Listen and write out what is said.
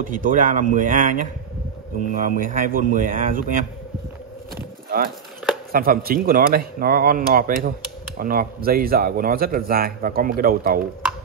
Thì tối đa là 10A nhé. Dùng 12V 10A giúp em. Đấy. Sản phẩm chính của nó đây, nó on off đây thôi. On off, dây dở của nó rất là dài và có một cái đầu tẩu.